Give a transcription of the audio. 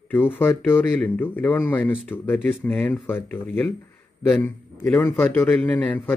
2 factorial into 11 minus 2, that is 9 factorial. Then 11 ഫാക്ടോറിയലിനെ 9.